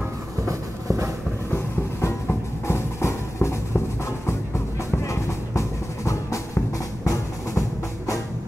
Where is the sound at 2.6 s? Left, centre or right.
Left.